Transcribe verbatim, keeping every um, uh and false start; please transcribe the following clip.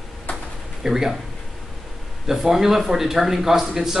Here we go. The formula for determining cost of goods sold.